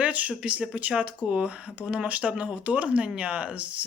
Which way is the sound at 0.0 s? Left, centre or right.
Right.